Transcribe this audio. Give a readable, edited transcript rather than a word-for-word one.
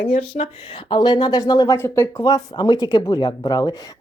Звісно, але треба ж наливати той квас, а ми тільки буряк брали.